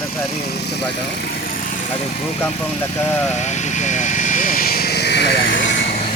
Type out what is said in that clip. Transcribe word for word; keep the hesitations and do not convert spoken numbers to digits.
ఒకసారి విరుచుపడ్డం అది భూకంపం లెక్క అనిపించినట్టు ఉన్నదండి.